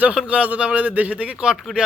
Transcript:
উদযাপন করার জন্য আমরা দেশে থেকে কটকুটি।